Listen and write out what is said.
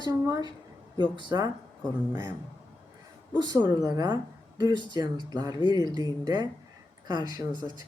Var yoksa korunmaya mı? Bu sorulara dürüst yanıtlar verildiğinde karşınıza çıkacak.